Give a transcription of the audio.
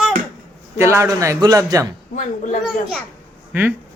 ते लाडू नाही, गुलाबजाम. मन गुलाबजाम. हम्म?